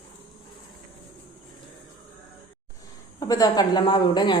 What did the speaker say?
അപ്പോൾ ഇതാ കടലമാവ് ഇവിടെ ഞാൻ